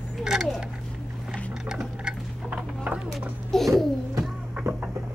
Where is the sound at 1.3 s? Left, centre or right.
Centre.